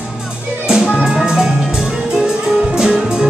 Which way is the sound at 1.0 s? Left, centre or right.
Centre.